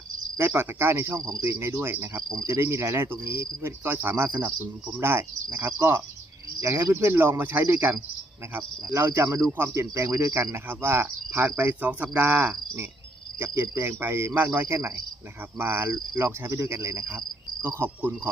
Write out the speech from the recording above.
ได้ปักตะกร้าในช่องของตัวเองได้ด้วยนะครับ ผมจะได้มีรายได้ตรงนี้เพื่อนๆก็สามารถสนับสนุนผมได้นะครับ ก็ อยากให้เพื่อนๆลองมาใช้ด้วยกันนะครับ เราจะมาดูความเปลี่ยนแปลงไปด้วยกันนะครับ ว่าผ่านไป 2 สัปดาห์เนี่ยจะเปลี่ยนแปลงไปมากน้อยแค่ไหนนะครับ มาลองใช้ไปด้วยกันเลยนะครับ ก็ขอบคุณขอ